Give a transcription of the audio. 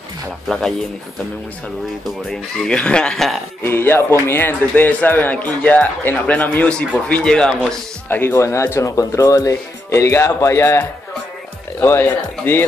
A la flaca Jennifer también un saludito por ahí en Quito. Y ya pues mi gente, ustedes saben, aquí ya en la Plena Music por fin llegamos. Aquí con Nacho en los controles, el Gapa ya. Oye,